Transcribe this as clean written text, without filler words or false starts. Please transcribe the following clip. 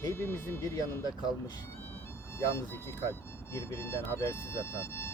Heybemizin bir yanında kalmış yalnız iki kalp birbirinden habersiz atan.